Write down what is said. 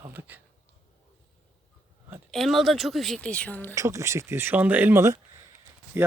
Aldık. Elmalı'dan çok yüksekteyiz şu anda. Çok yüksekteyiz. Şu anda Elmalı.